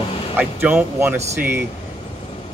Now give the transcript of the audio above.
I don't want to see